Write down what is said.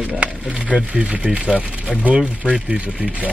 A good piece of pizza. A gluten-free piece of pizza.